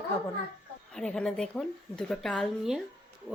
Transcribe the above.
খাবো না। আর এখানে দেখুন দুটো টাল নিয়ে।